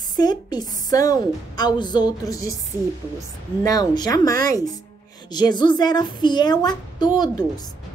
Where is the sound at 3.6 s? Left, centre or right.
Centre.